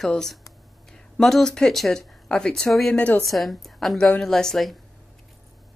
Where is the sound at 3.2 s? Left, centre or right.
Centre.